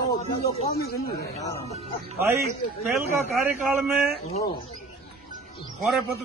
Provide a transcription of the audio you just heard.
भाई, पहल का कार्यकाल में थोरे पद।